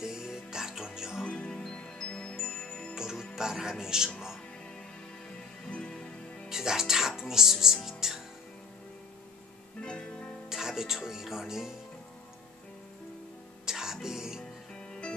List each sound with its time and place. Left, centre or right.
0.0 s music: centre
1.2 s music: left
2.9 s music: centre
3.3 s speech: centre
5.7 s music: centre
6.5 s music: centre
9.8 s music: left
10.5 s speech: centre
13.7 s music: centre